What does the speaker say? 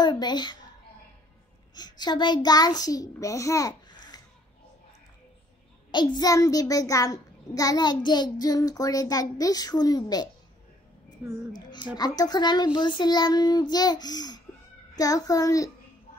করবে, সবাই গান শিখবে, হ্যাঁ, এক্সাম দিবে, গান গান একজন একজন করে ডাকবে, শুনবে। আর তখন আমি বলছিলাম যে তখন।